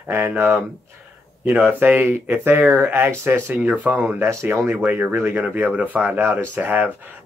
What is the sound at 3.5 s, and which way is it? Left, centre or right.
Speech, centre.